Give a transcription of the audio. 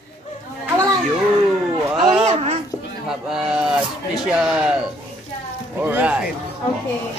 Yo, up. Have a special. Alright. Okay.